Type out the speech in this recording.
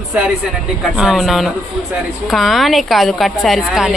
శారీస్ అండి, కట్. అవునవును. ఫుల్ శారీస్. కానే కాదు, కట్ శారీస్ కానే.